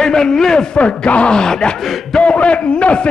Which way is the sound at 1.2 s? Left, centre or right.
Left.